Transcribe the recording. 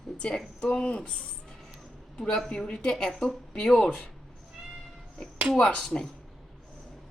যে একদম পুরা পিউরিটা এত পিওর, একটু আঁশ নাই।